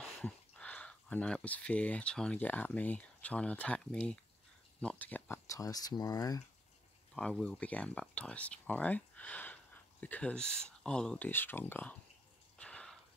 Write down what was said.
I know it was fear trying to get at me, trying to attack me, not to get baptised tomorrow. But I will be getting baptised tomorrow because our Lord is stronger.